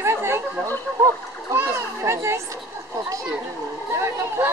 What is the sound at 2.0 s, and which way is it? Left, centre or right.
Speech, right.